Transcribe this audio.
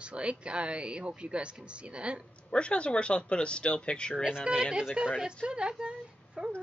Like. I hope you guys can see that. Worst comes to worst, I'll put a still picture in on the end of the credits. It's good, I got it. For real.